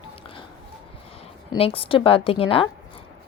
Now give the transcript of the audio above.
next பார்த்தீங்கன்னா